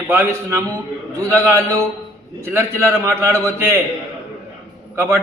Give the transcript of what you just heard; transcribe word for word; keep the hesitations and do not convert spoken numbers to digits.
భావిస్తున్నాము. జూదగాళ్ళు చిల్లర చిల్లర మాట్లాడబోతే కాబట్టి.